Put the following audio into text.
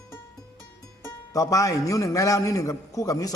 ต่อไปนิ้ว 1ได้แล้วนิ้ว 1กับคู่กับนิ้ว